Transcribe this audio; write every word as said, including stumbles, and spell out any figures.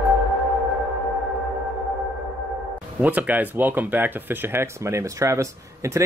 What's up, guys? Welcome back to Fish Hex. My name is Travis, and today